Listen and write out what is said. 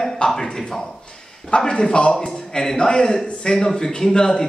Babbel TV. Babbel TV ist eine neue Sendung für Kinder, die